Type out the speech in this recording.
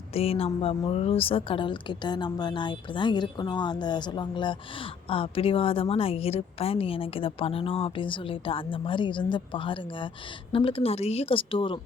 நம்ம முழுசாக கடவுள்கிட்ட நம்ம நான் இப்படி தான் இருக்கணும், அந்த சொல்லுவாங்கள்ல, பிடிவாதமாக நான் இருப்பேன், நீ எனக்கு இதை பண்ணணும் அப்படின்னு சொல்லிட்டு அந்த மாதிரி இருந்து பாருங்கள். நம்மளுக்கு நிறைய கஷ்டம் வரும்.